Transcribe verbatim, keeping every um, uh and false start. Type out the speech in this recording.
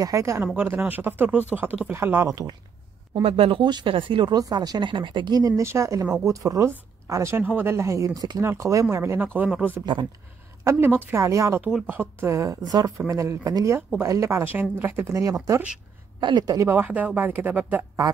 حاجة، أنا مجرد ان أنا شطفت الرز وحطيته في الحلة على طول. وما تبالغوش في غسيل الرز علشان إحنا محتاجين النشا اللي موجود في الرز، علشان هو ده اللي هيمسك لنا القوام ويعمل لنا قوام الرز بلبن. قبل ما اطفي عليه على طول بحط ظرف من الفانيليا وبقلب علشان ريحه الفانيليا ما تطيرش. بقلب تقليبه واحدة وبعد كده ببدا.